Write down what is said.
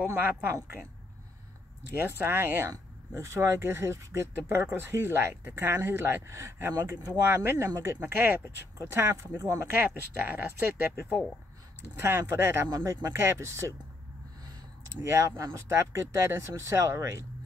My pumpkin. Yes, I am. Make sure I get the burgers he like, the kind he like. I'm gonna get while I'm in, I'm gonna get my cabbage. 'Cause time for me to go on my cabbage diet. I said that before. Time for that, I'm gonna make my cabbage soup. Yeah, I'm gonna stop get that and some celery.